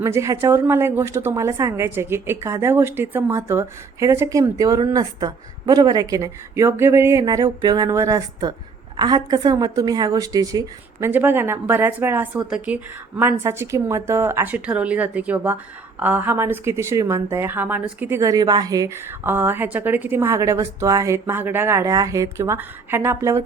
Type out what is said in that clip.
म्हणजे ह्याच्यावरून मला एक गोष्ट तुम्हाला सांगायची आहे की एखाद्या गोष्टीचं महत्त्व हे त्याच्या किमतीवरून नसतं, बरोबर आहे की नाही? योग्य वेळी येणाऱ्या उपयोगांवर असतं. आहात का सहमत तुम्ही ह्या गोष्टीशी? म्हणजे बघा ना, बऱ्याच वेळा असं होतं की माणसाची किंमत अशी ठरवली जाते की बाबा हा माणूस किती श्रीमंत आहे, हा माणूस किती गरीब आहे, ह्याच्याकडे किती महागड्या वस्तू आहेत, महागड्या गाड्या आहेत किंवा ह्यांना आपल्यावर.